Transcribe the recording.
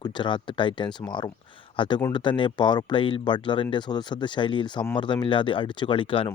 Gujarat Titans മാറും. അതുകൊണ്ട് തന്നെ പവർ പ്ലേയിൽ ബട്ട്ലറിന്റെ സ്വതസിദ്ധ ശൈലിയിൽ സമ്മർദ്ദമില്ലാതെ അടിച്ചു കളിക്കാനും.